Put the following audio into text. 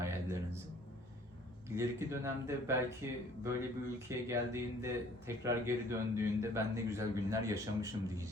Hayallerinizi. İleriki dönemde belki böyle bir ülkeye geldiğinde, tekrar geri döndüğünde ben ne güzel günler yaşamışım diyecek.